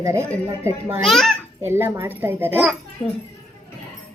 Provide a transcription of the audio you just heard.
ಇದ್ದಾರೆ, ಎಲ್ಲ ಕಟ್ ಮಾಡಿ ಎಲ್ಲ ಮಾಡ್ತಾ ಇದ್ದಾರೆ.